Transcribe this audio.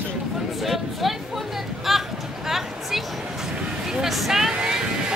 Von 1288 die Fassade.